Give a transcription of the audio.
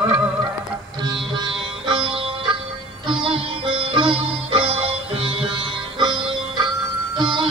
(no speech)